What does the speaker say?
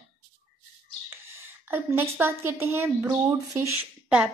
अब नेक्स्ट बात करते हैं brood fish.